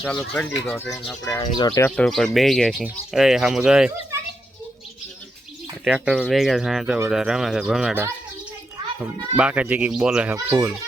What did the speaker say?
ચાલુ કરી દીધો છે અને આપણે આ જો ટ્રેક્ટર ઉપર બેસી ગયા છીએ. એ સામું જાય, ટ્રેક્ટર પર બેસી ગયા છે. તો બધા રમે છે ભમેડા, બાકાજી કંઈક બોલે છે ફૂલ.